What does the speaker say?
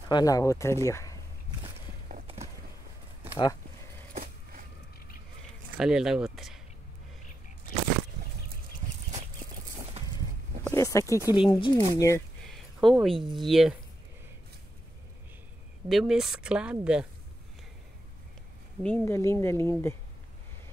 Olha a outra ali, ó. Ó. Olha lá a outra. Olha essa aqui que lindinha. Olha. Deu mesclada. Linda, linda, linda.